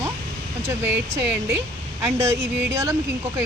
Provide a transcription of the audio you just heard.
కొంచెం వెయిట్ చేయండి. అండ్ ఈ వీడియోలో మీకు ఇంకొక